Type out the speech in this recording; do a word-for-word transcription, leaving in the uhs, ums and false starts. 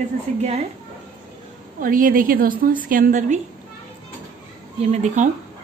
ऐसे सिक गया है। और ये देखिए दोस्तों, इसके अंदर भी ये मैं दिखाऊं।